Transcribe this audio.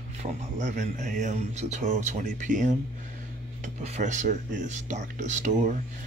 From 11 a.m. to 12:20 p.m., the professor is Dr. Storr.